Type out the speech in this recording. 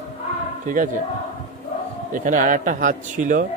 ঠিক আছে। এখানে আর একটা হাত ছিল।